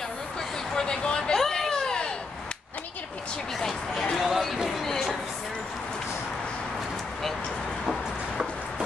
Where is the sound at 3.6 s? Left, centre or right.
Centre.